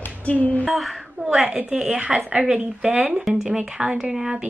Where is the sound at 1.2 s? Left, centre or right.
Right.